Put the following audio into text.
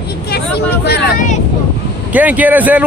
¿Y qué significa eso? ¿Quién quiere ser